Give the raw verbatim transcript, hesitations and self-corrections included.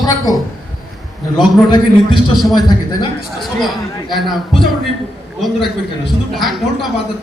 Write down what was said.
রাখবো। লগ্নটাকে নির্দিষ্ট সময় থাকে, তাই না? সময়। হ্যাঁ, না, পূজা বন্ধ রাখবেন কেন? শুধু ঢাক ঢোলটা বাজার।